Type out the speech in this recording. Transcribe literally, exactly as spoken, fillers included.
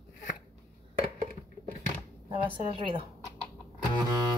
Me va a hacer el ruido.